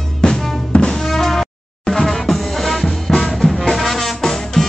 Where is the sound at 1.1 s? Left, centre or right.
Centre.